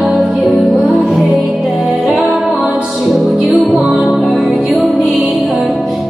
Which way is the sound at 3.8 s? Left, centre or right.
Centre.